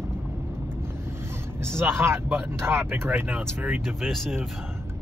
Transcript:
This is a hot button topic right now. It's very divisive.